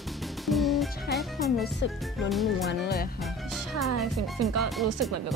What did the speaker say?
ใช้ความรู้สึกล้วนๆเลยค่ะ ใช่ฟินก็รู้สึกแบบเดียว